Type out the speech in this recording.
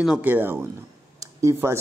Y nos queda 1. Y fácil.